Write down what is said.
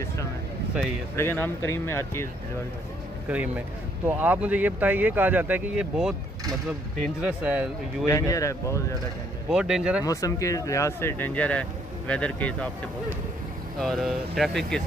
System है। सही है। लेकिन हम करीम में हर चीज़ डिलीवर करते हैं। करीम में। तो आप मुझे ये बताइए, ये कहा जाता है कि ये बहुत मतलब डेंजरस है यूएई। डेंजर है, बहुत ज़्यादा डेंजर। बहुत डेंजर है। मौसम के लिहाज से डेंजर है, वेदर के हिसाब से बहुत, और ट्रैफिक के।